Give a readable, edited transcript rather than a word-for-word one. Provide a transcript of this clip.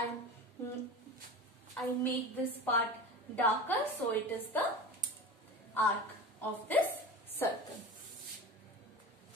I make this part darker, so it is the arc of this circle.